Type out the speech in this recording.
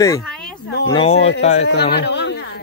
No, esta no.